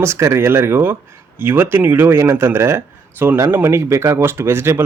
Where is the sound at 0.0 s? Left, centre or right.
Right.